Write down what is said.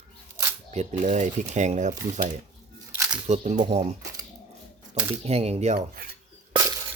เผ็ดไปเลยพริกแห้งนะครับผมใส่ พริกสดเป็นบ่หอม ต้องพริกแห้งอย่างเดียว